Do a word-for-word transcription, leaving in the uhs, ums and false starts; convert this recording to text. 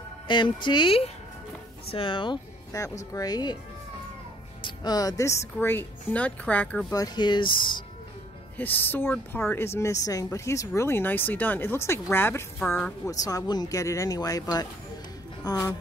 Empty. So that was great. Uh, this great nutcracker, but his his sword part is missing, but he's really nicely done. It looks like rabbit fur, so I wouldn't get it anyway, but uh,